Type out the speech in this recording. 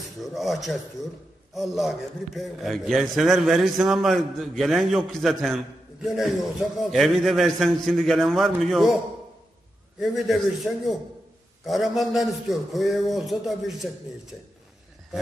İstiyor, ağaç istiyor. Allah'ın emri peygamber. Gelseler verirsin ama gelen yok ki zaten. Gelen yoksa kalsın. Evi de versen şimdi gelen var mı? Yok. Yok. Evi de versen yok. Karaman'dan istiyor. Köy evi olsa da versek neyse.